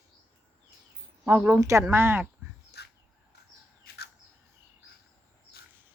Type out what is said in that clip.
หมอกลงจัดมาก